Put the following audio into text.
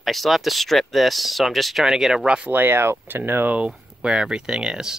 I still have to strip this, so I'm just trying to get a rough layout to know where everything is.